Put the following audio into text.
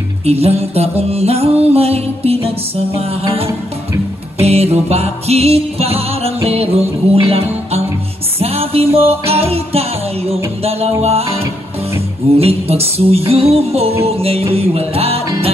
Ilang taon nang may pinagsamahan, pero bakit parang merong kulang? Ang sabi mo ay tayong dalawa, ngunit pagsuyo mo ngayon'y wala na.